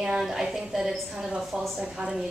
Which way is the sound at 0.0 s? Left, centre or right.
Centre.